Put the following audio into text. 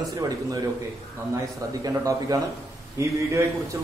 പഠിക്കുന്നവരൊക്കെ നന്നായി ശ്രദ്ധിക്കേണ്ട ടോപ്പിക്കാണ്. ഈ വീഡിയോയെക്കുറിച്ചുള്ള.